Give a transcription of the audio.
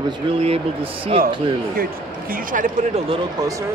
Was really able to see it clearly. Here, can you try to put it a little closer?